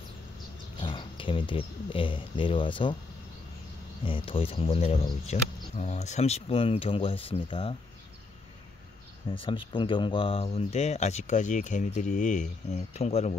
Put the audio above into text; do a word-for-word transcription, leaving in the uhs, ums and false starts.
아, 개미들이 예, 내려와서 예, 더 이상 못 내려가고 있죠. 어, 삼십 분 경과했습니다. 삼십 분 경과 후인데 아직까지 개미들이 예, 통과를 못.